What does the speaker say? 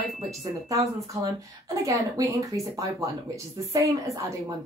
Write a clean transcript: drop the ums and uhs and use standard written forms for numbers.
Which is in the thousands column, and again we increase it by 1, which is the same as adding 1.